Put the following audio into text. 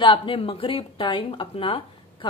आपने मगरिब टाइम अपना।